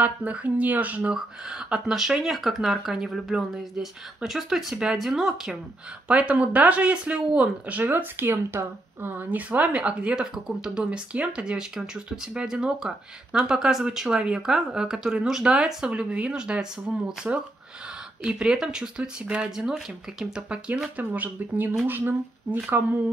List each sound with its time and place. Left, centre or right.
0.0 s speech: right
1.7 s speech: centre
6.0 s speech: centre
7.8 s speech: right; by 16.6 s centre
18.2 s speech: centre
21.0 s speech: right